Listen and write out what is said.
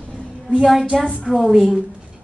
We are just growing.